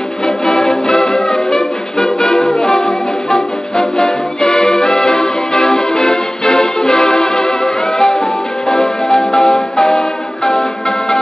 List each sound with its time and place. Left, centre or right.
0.5 s music: centre